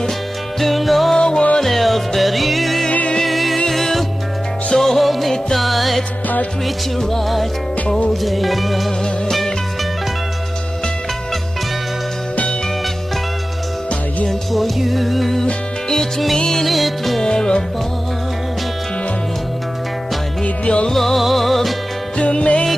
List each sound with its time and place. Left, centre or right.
0.6 s music: centre
1.1 s music: left
1.6 s music: centre
14.5 s music: centre
16.4 s music: centre
17.2 s music: left
20.4 s music: left
20.9 s music: centre
22.1 s music: left